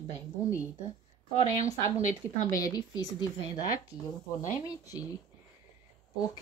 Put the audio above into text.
Bem bonita. Porém, é um sabonete que também é difícil de venda aqui, eu não vou nem mentir. Porque